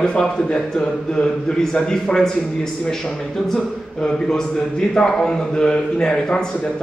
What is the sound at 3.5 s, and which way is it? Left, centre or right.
A man's voice, centre.